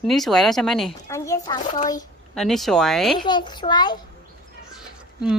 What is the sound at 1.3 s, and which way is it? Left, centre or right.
Speech, centre.